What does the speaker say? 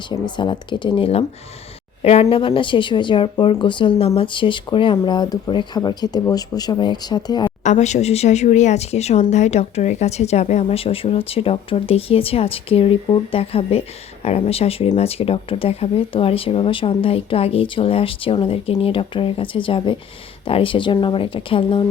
আমি সালাদ কেটে নিলাম। রান্নাবান্না শেষ হয়ে যাওয়ার পর গোসল নামাজ শেষ করে আমরা দুপুরে খাবার খেতে বসবো সবাই একসাথে। আর আমার শ্বশুর শাশুড়ি আজকে সন্ধ্যায় ডক্টরের কাছে যাবে। আমার শ্বশুর হচ্ছে ডক্টর দেখিয়েছে, আজকে রিপোর্ট দেখাবে। আর আমার শাশুড়ি মা আজকে ডক্টর দেখাবে। তো আরিশের বাবা সন্ধ্যায় একটু আগেই চলে আসছে, ওনাদেরকে নিয়ে ডক্টরের কাছে যাবে। তো আরিশের জন্য আবার একটা খেলনাও।